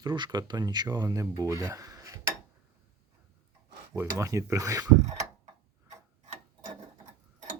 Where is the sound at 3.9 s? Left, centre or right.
Right.